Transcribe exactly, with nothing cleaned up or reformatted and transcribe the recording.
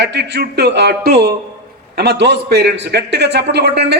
Gratitude to అమ్మ those parents. గట్టిగా చప్పట్లు కొట్టండి.